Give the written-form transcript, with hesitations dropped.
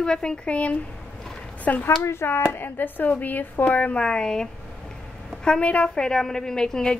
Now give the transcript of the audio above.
Whipping cream, some Parmesan, and this will be for my homemade Alfredo I'm going to be making.